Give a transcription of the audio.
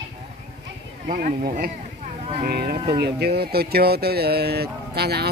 Bác một ấy thì nó tội nghiệp chứ tôi chưa tôi ca giáo.